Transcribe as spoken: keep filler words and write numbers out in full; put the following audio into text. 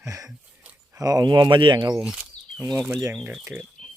เขาเอางัวมาเลี้ยงครับผมเอางัวมาเลี้ยงก็เกิด